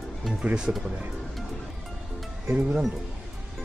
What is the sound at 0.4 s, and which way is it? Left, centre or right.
Speech, right.